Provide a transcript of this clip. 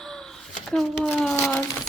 Клас!